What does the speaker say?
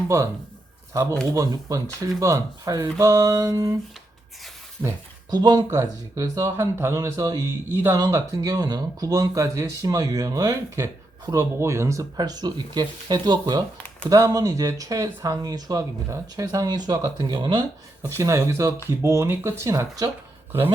3번, 4번, 5번, 6번, 7번, 8번, 네, 9번까지. 그래서 한 단원에서 이 2단원 같은 경우는 9번까지의 심화 유형을 이렇게 풀어보고 연습할 수 있게 해두었고요. 그 다음은 이제 최상위 수학입니다. 최상위 수학 같은 경우는 역시나 여기서 기본이 끝이 났죠. 그러면